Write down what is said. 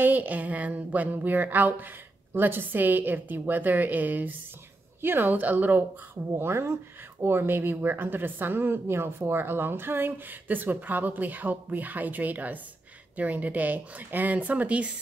And when we're out, let's just say if the weather is, you know, a little warm, or maybe we're under the sun, you know, for a long time, this would probably help rehydrate us during the day. And some of these